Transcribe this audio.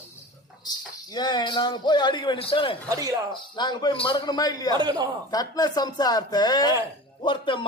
ஏன் நாங்க போய் அடிக்க வேண்டியதானே? அடிக்கலாம். நாங்க போய் மடக்கணுமா இல்லையா? மடக்கணும். கட்டின சம்சாரத்தை ஒருத்தன்.